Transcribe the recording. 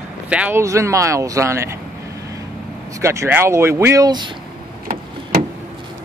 1,000 miles on it. It's got your alloy wheels.